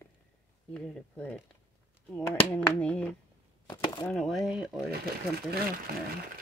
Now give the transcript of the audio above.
Either to put more in when these get done away or to put something else in.